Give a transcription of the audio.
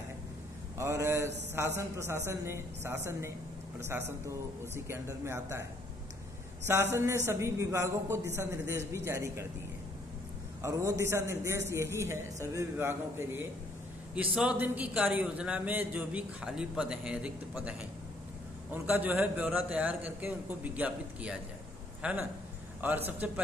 है। और शासन प्रशासन तो उसी के अंडर में आता है, शासन ने सभी विभागों को दिशा निर्देश भी जारी कर दिए हैं। और वो दिशा निर्देश यही है सभी विभागों के लिए कि 100 दिन की कार्य योजना में जो भी खाली पद हैं, रिक्त पद हैं, उनका जो है ब्यौरा तैयार करके उनको विज्ञापित किया जाए, है ना। और सबसे